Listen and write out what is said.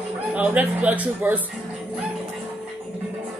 Oh, that's the troopers.